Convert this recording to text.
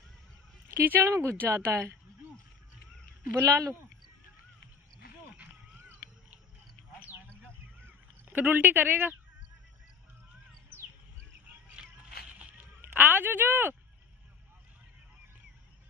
कीचड़ में घुस जाता है, बुला लो फिर उल्टी करेगा। आओ जूजू।